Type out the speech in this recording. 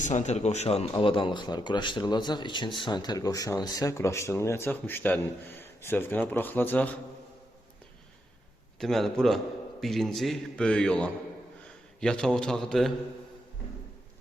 Sanitar qovşağının avadanlıqları quraşdırılacaq. İkinci sanitar qovşağın isə quraşdırılmayacaq, müştərinin zövqünə buraxılacaq. Deməli, bura birinci böyük olan yataq otağıdır.